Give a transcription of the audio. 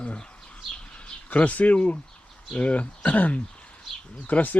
Красиву.